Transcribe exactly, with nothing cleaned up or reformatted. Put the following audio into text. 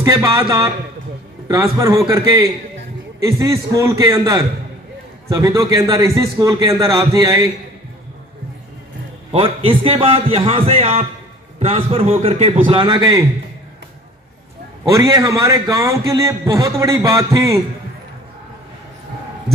उसके बाद आप ट्रांसफर होकर के इसी स्कूल के अंदर, सफीदों के अंदर, इसी स्कूल के अंदर आप जी आए और इसके बाद यहां से आप ट्रांसफर होकर के बुसलाना गए। और ये हमारे गांव के लिए बहुत बड़ी बात थी।